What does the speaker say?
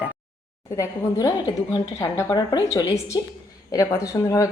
তো দেখো বন্ধুরা, এটা 2 ঘন্টা ঠান্ডা করার পরেই চলে এসেছি। এটা কত সুন্দরভাবে।